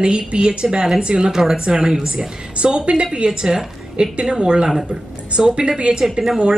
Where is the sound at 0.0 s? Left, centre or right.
Right.